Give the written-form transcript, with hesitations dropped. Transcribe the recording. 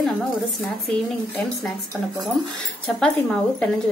நம்ம ஒரு snacks, evening time snacks பண்ண போகிறோம். சப்பாத்தி மாவு பிணைஞ்சு.